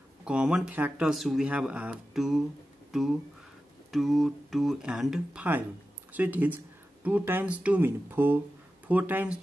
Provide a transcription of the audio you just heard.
Common factors we have are 2, 2, 2, 2 and 5. So it is 2 times 2 mean 4, 4 times